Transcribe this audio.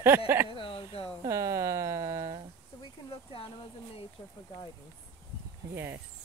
Letting it all go. So we can look to animals and nature for guidance. Yes.